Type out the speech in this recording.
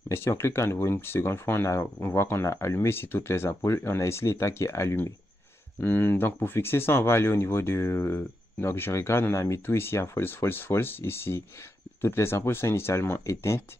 Mais si on clique à nouveau une seconde fois, on voit qu'on a allumé ici toutes les ampoules et on a ici l'état qui est allumé. Donc pour fixer ça, on va aller au niveau de... Donc je regarde, on a mis tout ici à false, false, false. Ici, toutes les ampoules sont initialement éteintes.